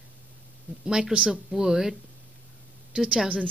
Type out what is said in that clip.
Microsoft Word 2000.